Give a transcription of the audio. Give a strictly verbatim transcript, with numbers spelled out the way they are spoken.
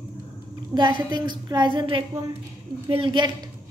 Guys, I think Spryzen Requiem will get.